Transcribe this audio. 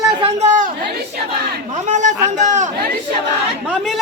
सांगा, मामाला सांगा, मामीला.